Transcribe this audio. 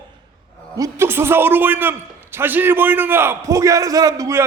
우뚝 솟아오르고 있는 자신이 보이는가? 포기하는 사람 누구야?